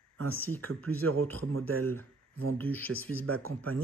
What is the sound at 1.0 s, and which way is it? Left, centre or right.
Speech, right.